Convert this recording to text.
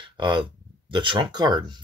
The trump card.